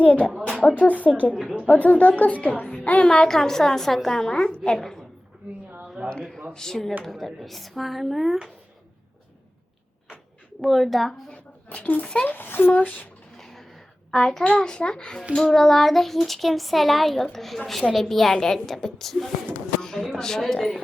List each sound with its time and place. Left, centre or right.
0.0 s a child's voice: left
3.1 s a woman's voice: centre
4.8 s a woman's voice: centre
6.0 s speech: right
6.5 s a woman's voice: centre
10.6 s a child's voice: centre
11.1 s a sound: left
12.2 s speech: left
12.7 s speech: left
13.3 s a sound: centre
14.4 s a child's voice: left
15.4 s a child's voice: centre